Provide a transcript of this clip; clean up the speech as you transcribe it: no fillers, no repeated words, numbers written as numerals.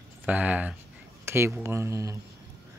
Và khi.